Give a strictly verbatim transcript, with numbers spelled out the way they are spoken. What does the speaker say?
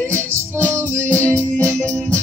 Gracefully.